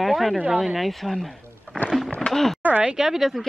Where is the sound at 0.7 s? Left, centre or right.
Centre.